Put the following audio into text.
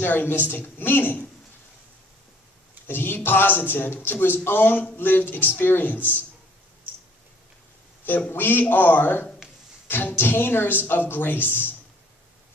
Mystic, meaning that he posited through his own lived experience that we are containers of grace.